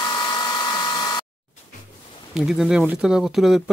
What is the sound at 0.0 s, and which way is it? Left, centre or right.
Hair dryer, centre.